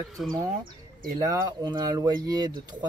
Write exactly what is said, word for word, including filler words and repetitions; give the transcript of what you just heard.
Exactement. Et là, on a un loyer de trois.